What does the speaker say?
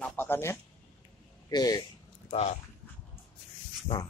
Penampakannya. Oke, bentar. Nah,